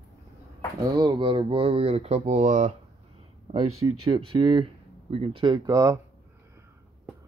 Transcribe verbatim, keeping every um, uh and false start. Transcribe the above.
A little better, boy. We got a couple uh, I C chips here we can take off.